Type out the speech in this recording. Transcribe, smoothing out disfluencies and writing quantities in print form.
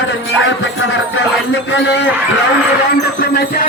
నియోజకవర్గ ఎన్నికలు రౌండ్ రౌండ్కు.